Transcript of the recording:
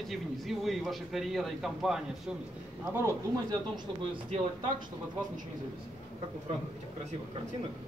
Идти вниз. И вы, и ваша карьера, и компания, все вниз. Наоборот, думайте о том, чтобы сделать так, чтобы от вас ничего не зависело. Как вот в рамках этих красивых картинок.